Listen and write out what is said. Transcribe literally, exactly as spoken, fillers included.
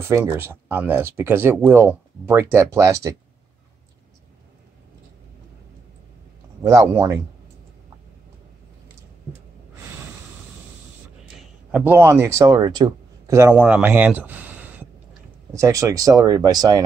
Fingers on this because it will break that plastic without warning. I blow on the accelerator too because I don't want it on my hands. It's actually accelerated by cyanide.